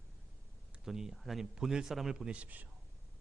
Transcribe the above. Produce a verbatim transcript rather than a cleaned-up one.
그랬더니 하나님, 보낼 사람을 보내십시오.